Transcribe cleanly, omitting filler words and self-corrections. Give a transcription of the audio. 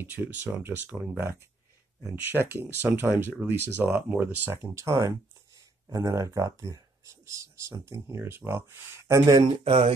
So I'm just going back and checking. Sometimes it releases a lot more the second time. And then I've got the something here as well. And then